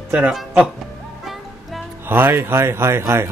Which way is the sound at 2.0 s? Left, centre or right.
Right.